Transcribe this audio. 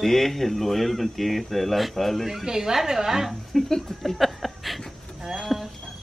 Déjelo, él me tiene de la sala. Que iba, va. Ah.